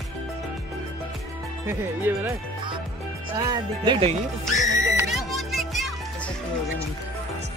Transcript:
ये मेरा देख।